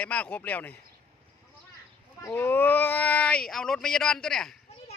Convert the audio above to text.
มาครบแล้วนี่ โอ้ย เอารถไม่ยดอนตัวเนี่ย